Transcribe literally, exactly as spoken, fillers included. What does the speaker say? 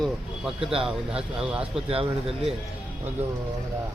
ಪಕ್ಕದ ಒಂದು ಆಸ್- ಆಸ್ಪತ್ರೆ ಆವರಣದಲ್ಲಿ ಒಂದು ಅವರ.